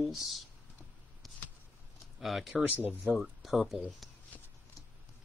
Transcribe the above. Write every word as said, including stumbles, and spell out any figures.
Uh, Caris LeVert, purple.